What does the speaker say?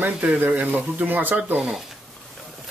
En los últimos asaltos o no?